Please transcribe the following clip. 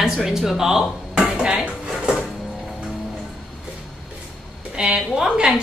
Transfer it into a bowl, okay? And what I'm going